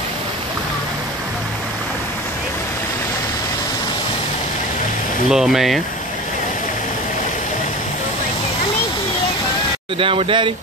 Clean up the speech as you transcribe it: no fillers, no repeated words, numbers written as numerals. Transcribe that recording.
Little man. Sit down with daddy.